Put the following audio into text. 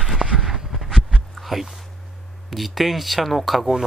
はい。自転車のカゴの。